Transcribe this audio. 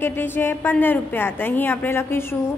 કેટલી છે? 15 રૂપિયા. તો અહીં આપણે લખીશું.